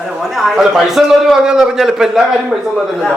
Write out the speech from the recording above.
അല്ല, പൈസ ഉള്ളവര് വാങ്ങാന്ന് പറഞ്ഞാൽ ഇപ്പൊ എല്ലാ കാര്യം പൈസ ഉള്ളവരല്ലോ.